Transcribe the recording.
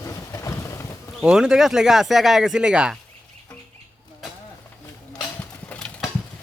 ওখানে তো গেছলে গা, সেগা গেছিলে গা।